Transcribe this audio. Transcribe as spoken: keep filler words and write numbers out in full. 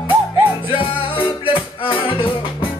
And God bless our love.